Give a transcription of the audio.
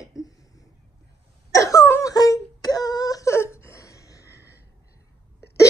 Oh my god.